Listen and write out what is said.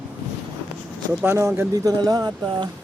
So paano, hanggang dito na lang at